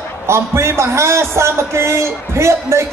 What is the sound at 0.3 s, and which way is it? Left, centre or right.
A man's voice, right.